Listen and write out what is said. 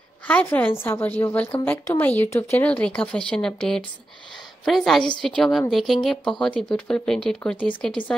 Hi friends, how are you? Welcome back to my YouTube channel Rekha fashion updates. Friends, आज इस video में हम देखेंगे बहुत ही ब्यूटीफुल प्रिंटेड कुर्तीज़ के डिज़ाइन।